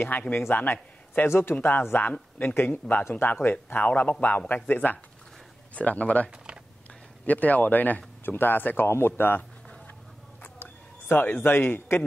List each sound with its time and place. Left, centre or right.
0.1 s speech: left
1.2 s speech: left
1.5 s speech: left
6.3 s typing: centre
7.2 s speech: left
10.4 s a sound: left